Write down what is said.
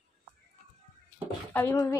अभी।